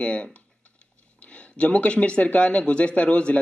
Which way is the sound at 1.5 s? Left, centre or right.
Left.